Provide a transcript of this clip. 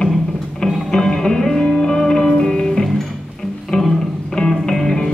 (no speech)